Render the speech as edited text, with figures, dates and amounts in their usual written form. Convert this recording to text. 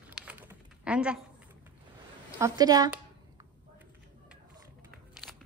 앉아. 엎드려.